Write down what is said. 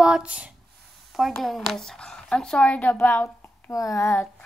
Much for doing this. I'm sorry about that.